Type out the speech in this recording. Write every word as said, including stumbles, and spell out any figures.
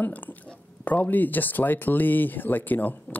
Probably just slightly, like, you know,